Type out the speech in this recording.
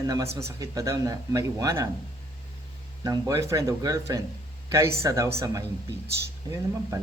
Na mas masakit pa daw na maiwanan ng boyfriend o girlfriend kaysa daw sa ma-impeach. Ayun naman pala.